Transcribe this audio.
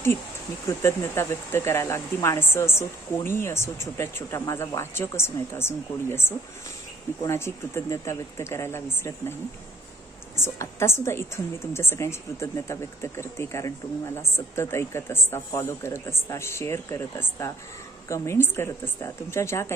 मी कृतज्ञता व्यक्त करायला, अगदी माणसं असो, कोणीही असो, छोट्यात छोटा माझा वाचक असो, नाही तर अजून कोणी असो, मी कोणाची कृतज्ञता व्यक्त करायला विसरत नाही. सो आत्तासुद्धा इथून मी तुमच्या सगळ्यांची कृतज्ञता व्यक्त करते, कारण तुम्ही मला सतत ऐकत असता, फॉलो करत असता, शेअर करत असता, कमेंट्स करत असता. तुमच्या ज्या काही